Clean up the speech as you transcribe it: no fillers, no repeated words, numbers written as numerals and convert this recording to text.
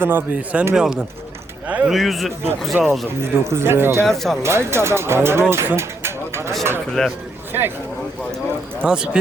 Abi sen mi aldın? Bunu 109'a aldım. 109 liraya aldın. Hayırlı olsun. Teşekkürler. Nasıl?